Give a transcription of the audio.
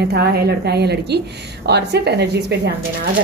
था, है, लड़का है या लड़की, और सिर्फ एनर्जीज पे ध्यान देना। अगर